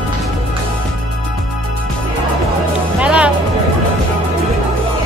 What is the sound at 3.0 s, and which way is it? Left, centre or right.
Music, centre.